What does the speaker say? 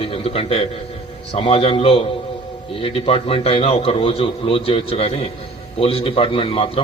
ఎందుకంటే సమాజంలో ఏ డిపార్ట్మెంట్ అయినా ఒక రోజు క్లోజ్ చేయొచ్చు, కానీ పోలీస్ డిపార్ట్మెంట్ మాత్రం.